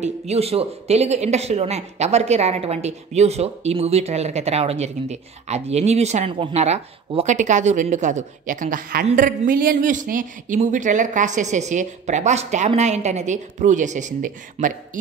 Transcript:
Views Telugu ఇండస్ట్రీలోనే ఎవరికీ రానటువంటి views ఈ మూవీ ట్రైలర్కి అయితే రావడం జరిగింది. అది ఎన్ని వ్యూస్ అని అనుకుంటున్నారా? ఒకటి కాదు, రెండు కాదు, ఏకంగా 100 మిలియన్ వ్యూస్ని ఈ movie trailer cross చేసేసి ప్రభాస్ స్టామినా ఏంటనేది ప్రూవ్ చేసేసింది. మరి.